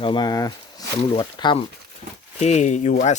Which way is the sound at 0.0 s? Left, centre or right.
Centre.